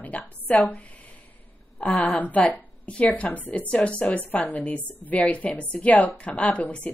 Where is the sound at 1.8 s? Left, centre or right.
Left.